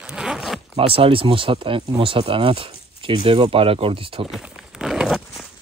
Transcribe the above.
მასალის მოსატანად ჭირდება პარაკორდის თოკი.